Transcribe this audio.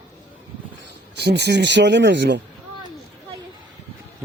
Şimdi siz bir şey oynamıyorsunuz mu? Hayır. Hayır.